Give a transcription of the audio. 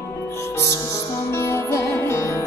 Skús to neviem.